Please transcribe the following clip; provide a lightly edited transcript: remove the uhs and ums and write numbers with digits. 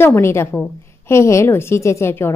ကျုပ်မနေတတ်ဘူးဟဲဟဲလို့ရီကျဲကျဲပြော။